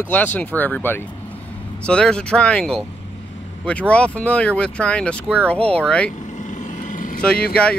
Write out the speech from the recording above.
Lesson for everybody. So there's a triangle, which we're all familiar with trying to square a hole, right? So you've got